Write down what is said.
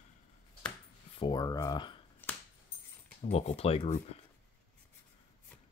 For a local play group.